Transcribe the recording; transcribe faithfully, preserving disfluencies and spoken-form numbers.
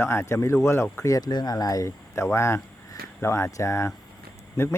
เราอาจจะไม่รู้ว่าเราเครียดเรื่องอะไร แต่ว่า เราอาจจะ นึกไม่